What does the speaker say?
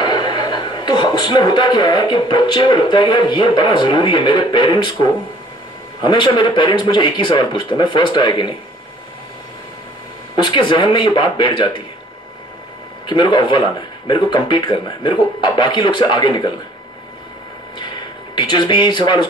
तो उसमें होता क्या है कि बच्चे को लगता है कि यार ये बड़ा जरूरी है मेरे पेरेंट्स को। हमेशा मेरे पेरेंट्स मुझे एक ही सवाल पूछते हैं, मैं फर्स्ट आया कि नहीं। उसके जहन में ये बात बैठ जाती है कि मेरे को अव्वल आना है, मेरे को कंपीट करना है, मेरे को बाकी लोग से आगे निकलना है। टीचर्स भी यही सवाल।